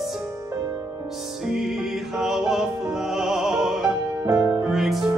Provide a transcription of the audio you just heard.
See how a flower breaks.